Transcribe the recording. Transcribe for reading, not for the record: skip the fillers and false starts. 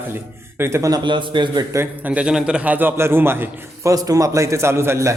खाली. तर इथे पण आपल्याला स्पेस भेटतोय. आणि त्याच्यानंतर हा जो आपला रूम आहे, फर्स्ट रूम आपला इथे चालू झालेला आहे.